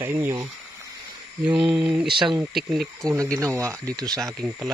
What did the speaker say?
Sa inyo yung isang teknik ko na ginawa dito sa aking palay.